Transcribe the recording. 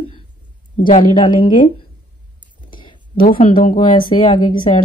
जाली डालेंगे, दो फंदों को ऐसे आगे की साइड।